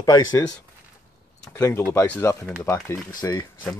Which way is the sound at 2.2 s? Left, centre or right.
Left.